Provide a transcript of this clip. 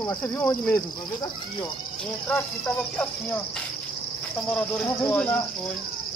Mas você viu onde mesmo? Eu vi daqui, ó. Entrar aqui, tava aqui assim, ó. Essa moradora entrou aí, foi.